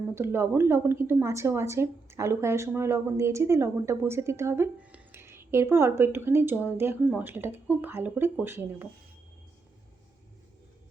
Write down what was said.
মতো লবণ। লবণ কিন্তু মাছেও আছে, আলু ভাজার সময় লবণ দিয়েছি, তাই লবণটা বুঝে দিতে হবে। এরপর অল্প একটুখানি জল দিয়ে এখন মশলাটাকে খুব ভালো করে কষিয়ে নেব।